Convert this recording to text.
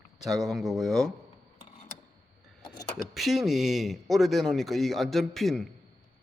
작업한 거고요. 핀이 오래돼 놓으니까 이 안전핀.